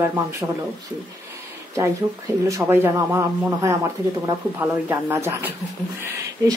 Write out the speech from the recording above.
মাংস হলো। সে যাই হোক, এগুলো সবাই জানো, আমার মনে হয় আমার থেকে তোমরা খুব ভালোই রান্না জানো। এই।